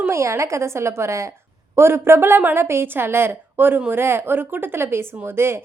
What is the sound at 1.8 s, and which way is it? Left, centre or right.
A woman's voice, right.